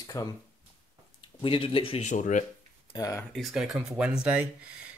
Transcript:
Come. We did literally just order it. It's going to come for Wednesday.